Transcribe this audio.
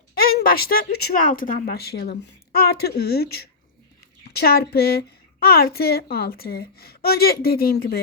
En başta 3 ve 6'dan başlayalım. Artı 3 çarpı artı 6. Önce dediğim gibi.